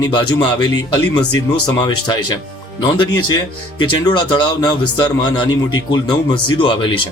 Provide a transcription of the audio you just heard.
બાજુમાં આવેલી અલી મસ્જિદનો સમાવેશ થાય છે. નોંધનીય છે કે ચંડોળા તળાવના વિસ્તારમાં નાની મોટી કુલ 9 મસ્જિદો આવેલી છે.